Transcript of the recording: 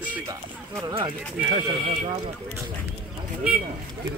I don't know, just in case.